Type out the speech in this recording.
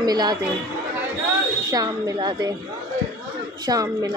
मिला दे, श्याम मिला दे, श्याम मिला।